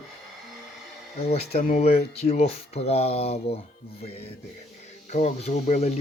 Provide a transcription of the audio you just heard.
Розтягнули тіло вправо, видих. Крок зробили.